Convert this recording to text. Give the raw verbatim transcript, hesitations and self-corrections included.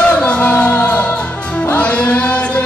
Поедем.